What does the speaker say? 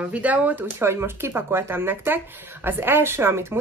Videót, úgyhogy most kipakoltam nektek. Az első, amit